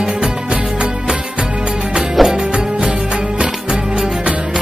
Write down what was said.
(no speech)